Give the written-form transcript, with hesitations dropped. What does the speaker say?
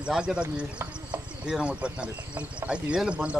ಜಾಗೆದಂಜಿ ತೀರ ಮುಪ್ಪತ್ನಾರು ಐಕೆ ಏಳು ಬಂಡ.